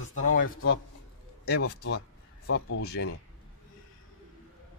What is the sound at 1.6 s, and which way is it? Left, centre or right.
Speech, left.